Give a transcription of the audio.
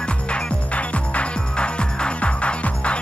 (no speech)